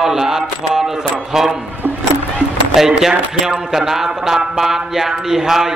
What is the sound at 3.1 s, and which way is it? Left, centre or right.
Speech, centre.